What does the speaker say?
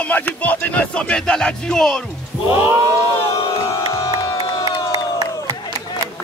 Mais de volta e não é só medalha de ouro.